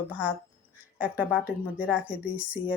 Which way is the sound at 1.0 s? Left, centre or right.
Centre.